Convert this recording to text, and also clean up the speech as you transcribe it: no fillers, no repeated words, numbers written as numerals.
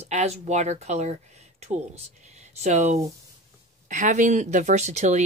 As watercolor tools. So having the versatility.